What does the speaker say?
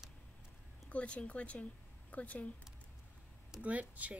Glitching, glitching, glitching. Glitching.